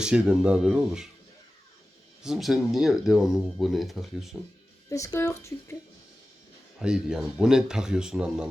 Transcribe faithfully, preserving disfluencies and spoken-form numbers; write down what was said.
Şeyden de haberi olur. Kızım sen niye devamlı bu boneyi takıyorsun? Başka yok çünkü. Hayır yani bone takıyorsun anlamında.